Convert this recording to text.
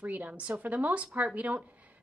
Freedom. So for the most part, we don't